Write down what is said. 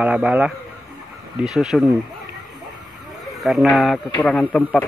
Bala-bala disusun karena kekurangan tempat.